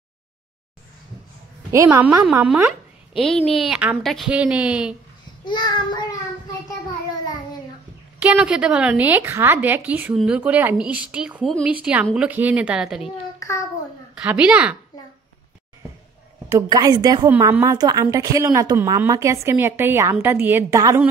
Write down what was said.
এই মাম্মা মাম্মা, এই নে আমটা খেয়ে নে। না, আমার আম খেতে ভালো লাগে না। কেন খেতে ভালো? নে খা, দেখ কি সুন্দর করে মিষ্টি, খুব মিষ্টি আমগুলো খেয়ে নে তাড়াতাড়ি। না, খাবো না। খাবি না? না। তো গাইস দেখো, মাম্মা তো আমটা খেলো না, তো মাম্মাকে আজকে আমি একটা এই আমটা দিয়ে দারুণ।